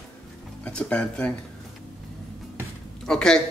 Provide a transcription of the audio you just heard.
That's a bad thing. Okay.